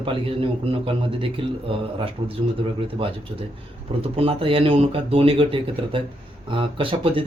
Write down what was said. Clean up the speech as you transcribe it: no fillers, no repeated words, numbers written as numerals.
पालिकेच्या निवडणुकांमध्ये देखील राष्ट्रवादीचे उमेदवार वेगळे होते, भाजपचे होते, परंतु पुन्हा आता या निवडणुकात दोन्ही गट एकत्र आहेत. कशा पद्धतीने?